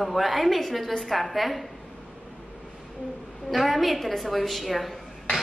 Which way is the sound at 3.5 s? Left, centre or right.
Centre.